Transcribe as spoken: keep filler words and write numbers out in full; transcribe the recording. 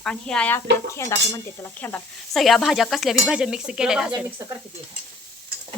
आणि हे आहे आपलं खेंदाट म्हणते त्याला, खेंदाट. सगळ्या भाज्या, कसल्या बी भाज्या मिक्स केलेल्या असतात. भाज्या मिक्स करते ती.